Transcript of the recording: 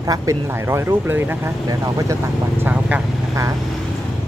พระเป็นหลายร้อยรูปเลยนะคะเดี๋ยวเราก็จะตักบาตรเช้ากันนะคะ